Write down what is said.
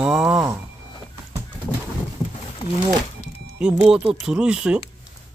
아, 이거 뭐 또 들어있어요?